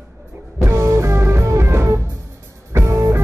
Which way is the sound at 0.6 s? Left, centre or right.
Right.